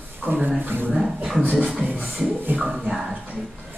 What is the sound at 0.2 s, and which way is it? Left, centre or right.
Speech, right.